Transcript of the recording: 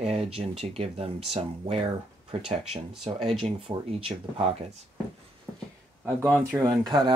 Edge and to give them some wear protection. So edging for each of the pockets. I've gone through and cut